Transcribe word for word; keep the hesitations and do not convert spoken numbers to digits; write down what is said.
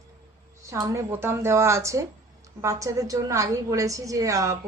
সামনে বোতাম দেওয়া আছে। বাচ্চাদের জন্য আগেই বলেছি যে।